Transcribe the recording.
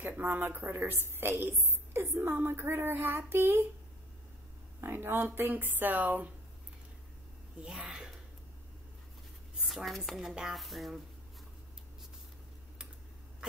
Look at Mama Critter's face. Is Mama Critter happy? I don't think so. Yeah. Storm's in the bathroom. I